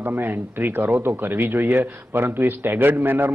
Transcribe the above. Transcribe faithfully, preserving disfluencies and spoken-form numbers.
તમે એન્ટ્રી કરો તો કરવી જોઈએ, પરંતુ એ સ્ટેગર્ડ મેનર.